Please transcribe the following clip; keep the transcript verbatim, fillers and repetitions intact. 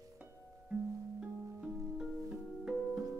(no speech)